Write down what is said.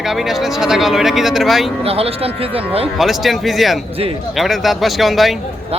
গাভী নিয়ে আসলেন সাদা কালো, এটা কি জাতের ভাই? এটা হলস্টাইন ফ্রিজিয়ান ভাই। Holstein Friesian. জি। গাভীটার দাঁত বয়স কেমন ভাই?